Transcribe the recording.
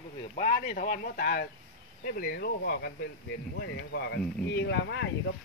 บ่ซื้อ บ้านนี่ทวันหมอตา ได้ไปเล่นโลพ้อกัน ไปเล่นมวยหยังพ้อกัน อีกละมาอีกก็